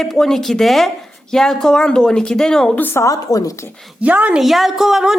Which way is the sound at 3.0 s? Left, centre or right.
Left.